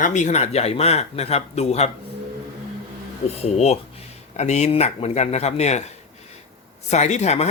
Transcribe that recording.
มีขนาดใหญ่มากนะครับ ดูครับ โอ้โห อันนี้หนักเหมือนกันนะครับเนี่ย สายที่แถมมา